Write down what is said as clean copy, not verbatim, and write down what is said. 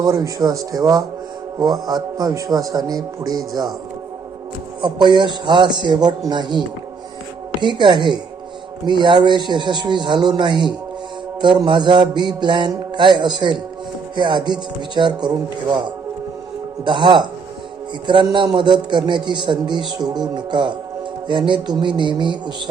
विश्वास ठेवा व आत्मविश्वासाने पुढे जा. अपयश हा शेवट नाही. ठीक आहे, मी यावेळेस यशस्वी झालो नाही, तर माझा बी प्लॅन काय असेल हे आधीच विचार करून ठेवा. 10. इतरांना मदत करण्याची संधी सोडू नका. याने तुम्ही नेहमी उत्साह.